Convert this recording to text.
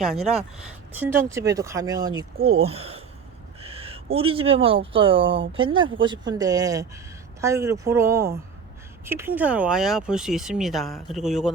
아니라 친정집에도 가면 있고 우리 집에만 없어요. 맨날 보고 싶은데 다육이를 보러 캠핑장을 와야 볼 수 있습니다. 그리고 요건.